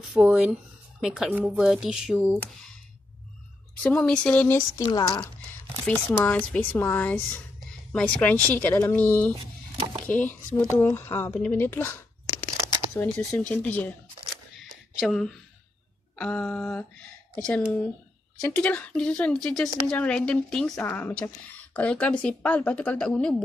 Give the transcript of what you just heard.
Phone, makeup remover, tissue. Semua miscellaneous thing lah. Face mask, face mask. My scrunchie kat dalam ni. Okay, semua tu. Ha, benda-benda tu lah. So, ni susun macam tu je. Macam tu je lah. Dia susun just macam random things. Ah, macam kalau kan bersepah, lepas tu kalau tak guna.